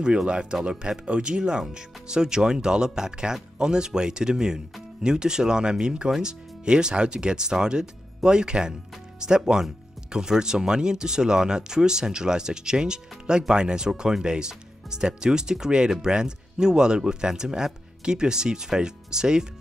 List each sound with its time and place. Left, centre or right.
0.0 s speech: right